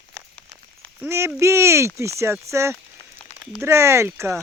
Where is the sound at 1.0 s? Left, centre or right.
Right.